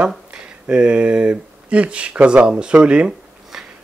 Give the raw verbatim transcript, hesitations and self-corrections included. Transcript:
Ee, ilk kazağımı söyleyeyim.